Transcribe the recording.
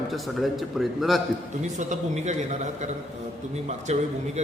आमच्या सगळ्यांचे प्रयत्न राहतील. तुम्ही स्वतः भूमिका घेणार आहात, कारण तुम्ही मागच्या वेळी भूमिका.